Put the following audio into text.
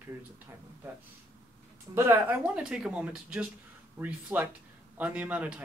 Periods of time like that. But I want to take a moment to just reflect on the amount of time.